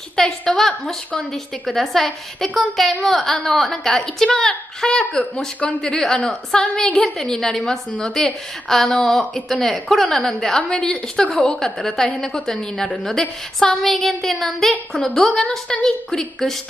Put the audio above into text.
来たい人は申し込んできてください。で、今回も、なんか一番早く申し込んでる、3名限定になりますので、コロナなんであんまり人が多かったら大変なことになるので、3名限定なんで、この動画の下にクリックし